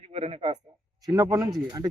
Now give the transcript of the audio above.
కాస్త. చిన్నప్పటి నుంచి అంటే.